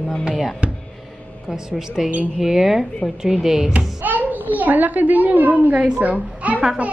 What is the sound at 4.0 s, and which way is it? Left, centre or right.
A child's voice, right.